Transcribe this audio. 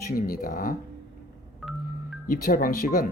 층입니다. 입찰 방식은